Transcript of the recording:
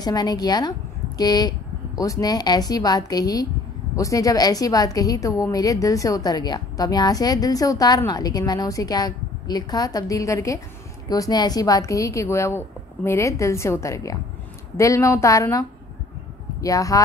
मैंने किया ना कि उसने ऐसी बात कही, उसने जब ऐसी बात कही तो वो मेरे दिल से उतर गया। तो अब यहाँ से दिल से उतारना, लेकिन मैंने उसे क्या लिखा तब्दील करके कि उसने ऐसी बात कही कि गोया वो मेरे दिल से उतर गया। दिल में उतारना या हाथ।